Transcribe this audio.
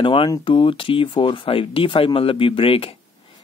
1 2 3 4 5, D5 मतलब ये break है।